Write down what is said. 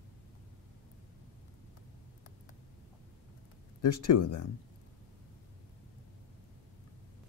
There's two of them.